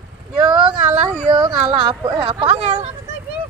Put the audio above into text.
Yo ngalah, yo ngalah, aku angel.